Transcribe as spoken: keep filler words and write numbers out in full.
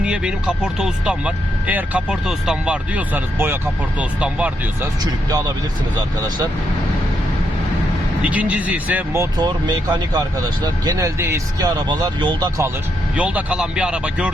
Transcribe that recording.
Niye? Benim kaporta ustam var. Eğer kaporta ustam var diyorsanız, boya kaporta ustam var diyorsanız çürük de alabilirsiniz arkadaşlar. İkincisi ise motor mekanik arkadaşlar. Genelde eski arabalar yolda kalır. Yolda kalan bir araba gör.